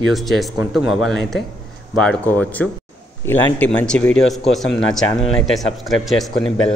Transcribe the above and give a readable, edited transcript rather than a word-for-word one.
Use చేసుకుంటూ మొబైల్ని అయితే వాడుకోవచ్చు. ఇలాంటి మంచి వీడియోస్ కోసం నా ఛానల్ని అయితే సబ్స్క్రైబ్ చేసుకుని బెల్.